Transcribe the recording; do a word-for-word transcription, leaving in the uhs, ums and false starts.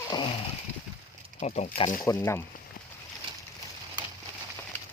เราต้องกันคนนำ